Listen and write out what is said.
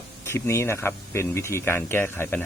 คลิปนี้นะครับเป็นวิธีการแก้ไขปัญ